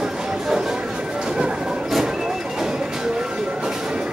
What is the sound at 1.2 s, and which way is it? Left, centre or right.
Music, centre.